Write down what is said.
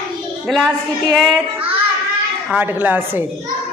Glass किती आहेत? 8 glass आहेत.